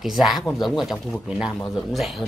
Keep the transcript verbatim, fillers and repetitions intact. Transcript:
Cái giá con giống ở trong khu vực miền Nam bao giờ cũng rẻ hơn.